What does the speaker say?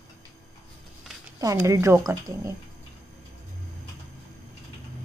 Candle draw कर देंगे।